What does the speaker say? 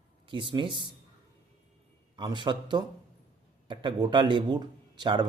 কিশমিশ, আমসত্ত্ব, একটা গোটা লেবুর 4।